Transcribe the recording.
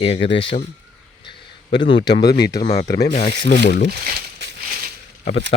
ഏകദേശം ഒരു 150 മീറ്റർ മാത്രമേ മാക്സിമം ഉള്ളൂ. അപ്പോൾ.